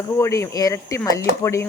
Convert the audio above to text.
പൊടിയും ഇരട്ടി മല്ലിപ്പൊടിയും.